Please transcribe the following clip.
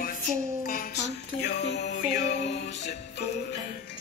4, 1, 2, 3, 4, 4, 8.